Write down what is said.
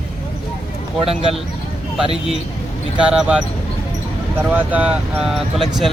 కోడంగల్, పరిగి, వికారాబాద్, తర్వాత కులక్చెల్.